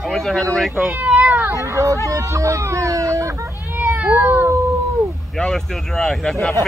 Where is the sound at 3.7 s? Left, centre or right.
Right.